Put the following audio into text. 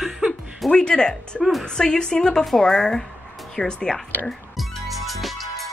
We did it. So you've seen the before, here's the after.